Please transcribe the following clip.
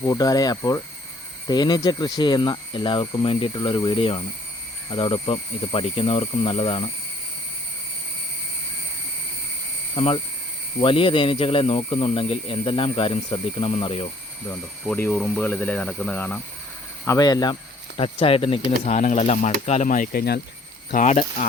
കൂട്ടുകാരെ, അപ്പോൾ തേനീച്ച കൃഷി എന്ന എല്ലാവർക്കും വേണ്ടിയിട്ടുള്ളൊരു വീഡിയോ ആണ്. അതോടൊപ്പം ഇത് പഠിക്കുന്നവർക്കും നല്ലതാണ്. നമ്മൾ വലിയ തേനീച്ചകളെ നോക്കുന്നുണ്ടെങ്കിൽ എന്തെല്ലാം കാര്യം ശ്രദ്ധിക്കണമെന്നറിയോ? ഇതുകൊണ്ടോ പൊടി ഉറുമ്പുകൾ ഇതിലെ നടക്കുന്നത് കാണാം. അവയെല്ലാം ടച്ചായിട്ട് നിൽക്കുന്ന സാധനങ്ങളെല്ലാം മഴക്കാലമായി കഴിഞ്ഞാൽ കാട്.